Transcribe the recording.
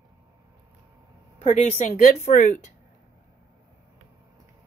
Producing good fruit.